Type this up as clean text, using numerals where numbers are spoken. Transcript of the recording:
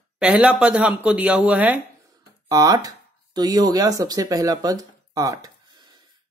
पहला पद हमको दिया हुआ है 8, तो ये हो गया सबसे पहला पद 8।